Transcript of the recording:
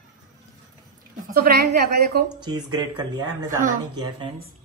तो फ्रेंड्स यहाँ पे देखो चीज ग्रेट कर लिया है हमने, ज्यादा नहीं किया है फ्रेंड्स।